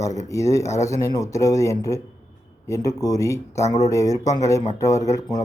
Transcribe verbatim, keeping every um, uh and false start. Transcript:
இது அரசனின் உத்தரவு என்று என்று கூறி தங்களுடைய விருப்பங்களை மற்றவர்கள் மூலம்.